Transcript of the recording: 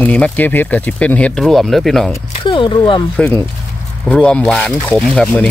มื้อนี้มาเก็บเห็ดก็สิเป็นเห็ดรวมเด้อพี่น้อง ผึ้งรวม ผึ้งรวมหวานขมครับมื้อนี้